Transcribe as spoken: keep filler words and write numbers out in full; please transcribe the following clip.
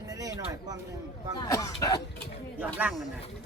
เล่หน่อยกว้างหนึงกว้าง หยอดล่างมันน่ะ